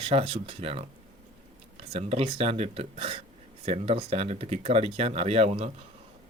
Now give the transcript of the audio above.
ഭാഷാശുദ്ധി വേണം. Central സ്റ്റാൻഡിട്ട് kicker അടിക്കാൻ അറിയാവുന്ന.